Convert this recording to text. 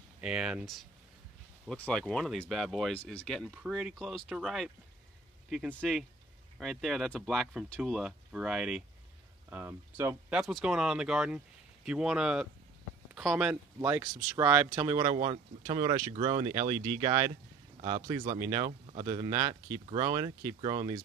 And looks like one of these bad boys is getting pretty close to ripe. If you can see right there, that's a Black from Tula variety. So that's what's going on in the garden. If you want to comment, like, subscribe, tell me what I want, tell me what I should grow in the LED guide, please let me know. Other than that, keep growing these.